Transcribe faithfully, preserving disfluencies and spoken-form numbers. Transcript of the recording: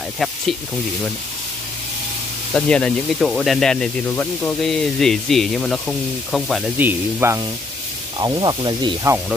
Thép xịn không dỉ luôn. Tất nhiên là những cái chỗ đen đen này thì nó vẫn có cái dỉ dỉ, nhưng mà nó không không phải là dỉ vàng óng hoặc là dỉ hỏng đâu.